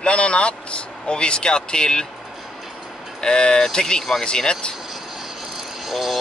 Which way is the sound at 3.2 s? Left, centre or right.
Centre.